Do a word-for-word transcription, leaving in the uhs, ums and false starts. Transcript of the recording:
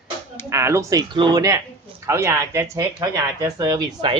อ่าลูกศิษย์ครูเนี่ยเขาอยากจะเช็คเขาอยากจะ service สาย